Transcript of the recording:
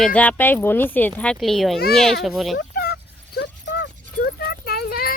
যা পাই বনিসে থাকলেই হয়, নিয়ে এসে পরে।